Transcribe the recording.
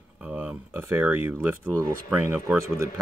affair. You lift the little spring, of course, with it